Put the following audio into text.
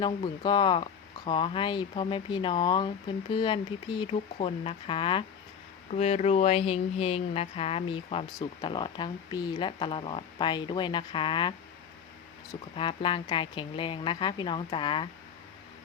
น้องบึงก็ขอให้พ่อแม่พี่น้องเพื่อนๆพี่ๆทุกคนนะคะ รวยๆเฮงๆนะคะ มีความสุขตลอดทั้งปีและตลอดไปด้วยนะคะ สุขภาพร่างกายแข็งแรงนะคะ พี่น้องจ๋า